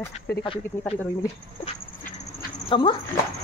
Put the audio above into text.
फिर दिखाती हूँ कितनी सारी तरोई मिली। अम्मा।